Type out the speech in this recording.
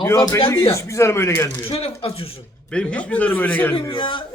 Yok, benim hiçbir zarım öyle gelmiyor. Şöyle atıyorsun. Benim hiçbir zarım öyle gelmiyor. Ya.